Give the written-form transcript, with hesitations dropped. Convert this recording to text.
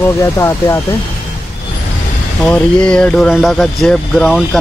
हो गया था आते आते। और ये है डोरंडा का जेब ग्राउंड का।